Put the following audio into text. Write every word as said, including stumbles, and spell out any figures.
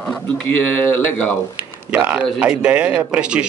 do, do que é legal. E a, a, a ideia é prestigiar.